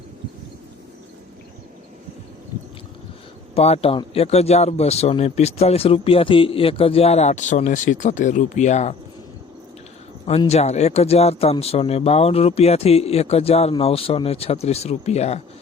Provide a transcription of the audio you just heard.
પાટણ 1245 રૂપિયાથી 1877 રૂપિયા. અંજાર 1352 રૂપિયાથી 1936 રૂપિયા.